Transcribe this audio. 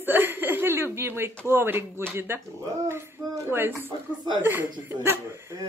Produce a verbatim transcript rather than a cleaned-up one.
Любимый коврик будет, да? Классно. Ой. Покусать хочется его.